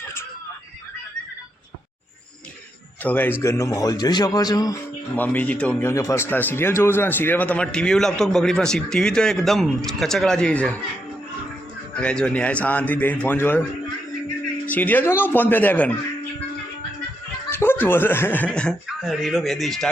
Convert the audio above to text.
તો ગાઈસ, ઘરનો માહોલ જોઈ શકો છો. મમ્મીજી તો ઊંઘે ઊંઘે first class serial જોઉં છું અને સિરિયલમાં તમારે ટીવી એવું લાગતું કે બગડી, પણ ટીવી તો એકદમ કચકડા જેવી છે. હવે જો ન્યાય શાંતિ બેન ફોન જોવે, સિરિયલ જો કે ફોન પે ત્યાં કન શું જુઓ? રીલો ભેદી.